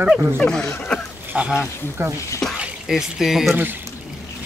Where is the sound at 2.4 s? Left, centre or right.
Centre.